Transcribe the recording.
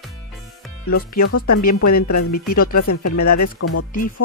Los piojos también pueden transmitir otras enfermedades como tifo.